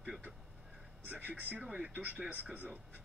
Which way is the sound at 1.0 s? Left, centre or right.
Right.